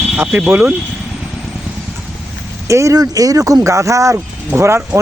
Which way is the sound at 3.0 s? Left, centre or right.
Right.